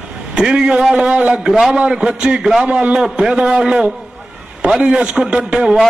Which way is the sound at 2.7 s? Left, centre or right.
Right.